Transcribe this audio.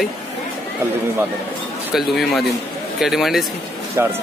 कलदुमी मादिन। कलदुमी मादिन। क्या डिमांड है इसकी? 400।